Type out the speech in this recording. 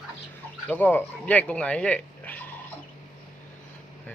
แล้วก็แยกตรงไหนแยก